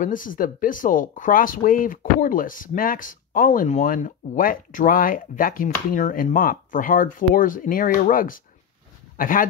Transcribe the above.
And this is the Bissell CrossWave Cordless Max All-in-One Wet Dry Vacuum Cleaner and Mop for hard floors and area rugs. I've had